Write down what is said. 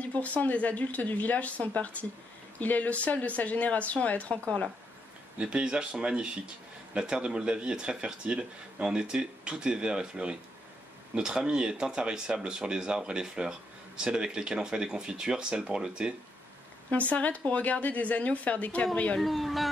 90% des adultes du village sont partis. Il est le seul de sa génération à être encore là. Les paysages sont magnifiques. La terre de Moldavie est très fertile et en été, tout est vert et fleuri. Notre ami est intarissable sur les arbres et les fleurs, celles avec lesquelles on fait des confitures, celles pour le thé. On s'arrête pour regarder des agneaux faire des cabrioles.